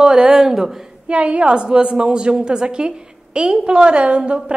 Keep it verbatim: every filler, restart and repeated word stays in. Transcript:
Implorando. E aí, ó, as duas mãos juntas aqui, implorando para